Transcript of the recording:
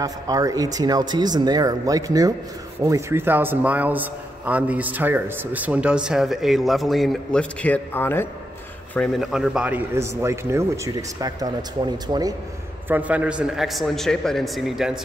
R18LTs, and they are like new, only 3,000 miles on these tires. So this one does have a leveling lift kit on it. Frame and underbody is like new, which you'd expect on a 2020. Front fender's in excellent shape. I didn't see any dents.